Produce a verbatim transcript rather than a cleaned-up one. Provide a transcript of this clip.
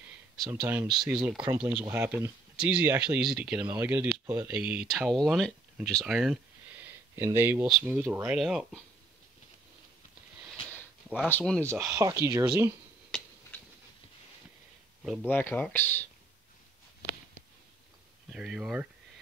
Sometimes these little crumplings will happen. It's easy, actually easy to get them. All I gotta do is put a towel on it and just iron, and they will smooth right out. Last one is a hockey jersey for the Blackhawks. There you are.